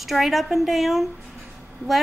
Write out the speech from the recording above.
Straight up and down, left.